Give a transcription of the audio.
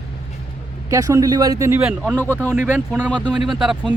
Cash on ডেলিভারিতে নেবেন, অন্য কোথাও নেবেন, ফোনের মাধ্যমে নেবেন, তারা ফোন।